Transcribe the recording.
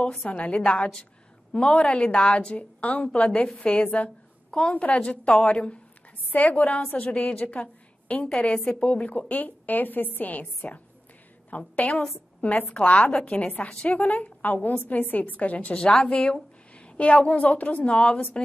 Proporcionalidade, moralidade, ampla defesa, contraditório, segurança jurídica, interesse público e eficiência. Então, temos mesclado aqui nesse artigo, né, alguns princípios que a gente já viu e alguns outros novos.